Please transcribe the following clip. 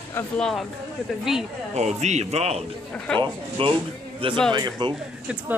A vlog with a V. Oh, V, vlog. Uh-huh. Oh, Vogue? That's like a Vogue? It's Vogue.